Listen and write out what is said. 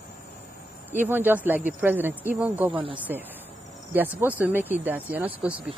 Even just like the president, even governor self, they are supposed to make it that you're not supposed to be.